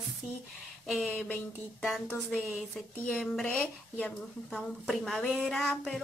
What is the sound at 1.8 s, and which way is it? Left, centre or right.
Speech, centre.